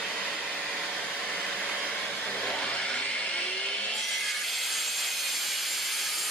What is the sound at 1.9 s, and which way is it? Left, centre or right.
Hair dryer, left.